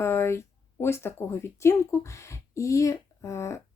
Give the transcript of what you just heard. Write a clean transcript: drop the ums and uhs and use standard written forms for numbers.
Ось такого відтінку. І